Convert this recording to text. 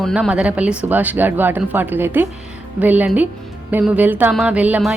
ఉన్న మదనపల్లి సుభాష్ ఘాట్ వాటర్ ఫాల్కి అయితే వెళ్ళండి. మేము వెళ్తామా వెళ్ళమా?